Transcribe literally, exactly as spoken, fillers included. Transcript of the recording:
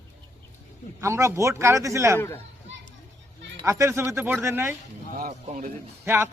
আমরা ভোট কারে দিছিলাম? হাতের ছবিতে ভোট দেন নাই? হ্যাঁ।